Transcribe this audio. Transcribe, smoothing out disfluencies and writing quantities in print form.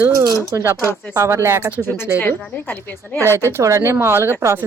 కొంచెం అప్పుడు పవర్ లేక చూపించలేదు. ఇప్పుడైతే చూడండి, మామూలుగా ప్రాసెస్.